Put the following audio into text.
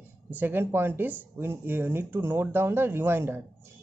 The second point is we need to note down the reminder.